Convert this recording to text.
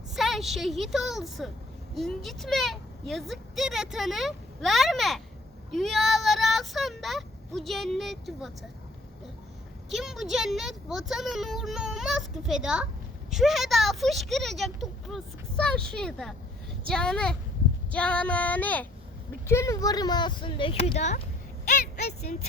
Sen şehit olsun. İncitme, yazıktır atanı, verme. Dünyaları alsan da bu cennet vatanı. Kim bu cennet vatanın uğruna olmaz ki feda? Şu heda fışkıracak toprağı sıksan şu heda. Canı, canane, bütün varım alsın da hüda. Etmesin.